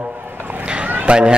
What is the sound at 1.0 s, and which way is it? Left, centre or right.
Speech, right.